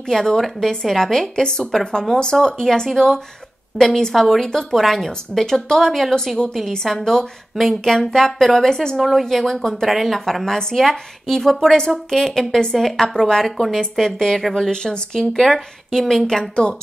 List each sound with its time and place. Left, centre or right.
0.0 s a woman's voice: centre
8.9 s speech: centre
9.2 s a woman's voice: centre
9.8 s speech: centre
10.2 s a woman's voice: centre
11.9 s a woman's voice: centre